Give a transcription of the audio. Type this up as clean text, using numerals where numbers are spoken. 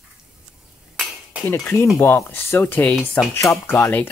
In a clean wok, saute some chopped garlic